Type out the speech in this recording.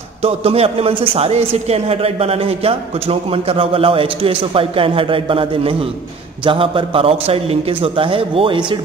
तो तुम्हें अपने मन से सारे एसिड के एनहाइड्राइड बनाने हैं क्या? कुछ लोगों को मन कर रहा होगा लाओ H2SO5 का एनहाइड्राइड बना दे, नहीं, जहां पर परऑक्साइड लिंकेज होता है वो एसिड।